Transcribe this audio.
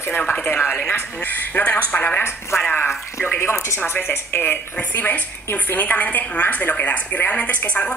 De un paquete de magdalenas. No tenemos palabras para lo que digo muchísimas veces. Recibes infinitamente más de lo que das. Y realmente es que es algo.